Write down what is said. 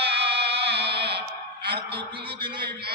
আর তো কোনোদিন ওই।